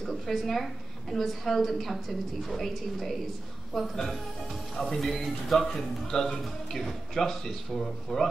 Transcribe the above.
Prisoner and was held in captivity for 18 days. Welcome. I think the introduction doesn't give justice for us.